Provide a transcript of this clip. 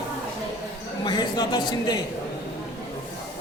महेशदादा Shinde.